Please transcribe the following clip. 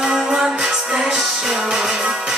Someone special.